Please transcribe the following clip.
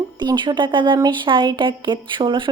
300 টাকা দামের শাড়িটাকে 1600।